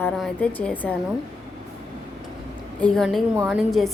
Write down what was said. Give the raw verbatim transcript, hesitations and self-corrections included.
అయితే చేశాను. ఇదిగోండి, మార్నింగ్ చేసి.